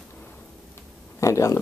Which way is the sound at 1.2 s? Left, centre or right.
Left.